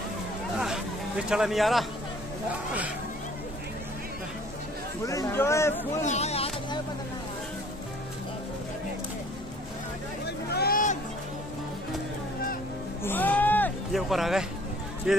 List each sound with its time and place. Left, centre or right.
0.6 s a sound: centre
5.0 s speech: centre
6.0 s music: left
10.2 s vehicle: left
13.0 s music: centre
15.1 s speech: centre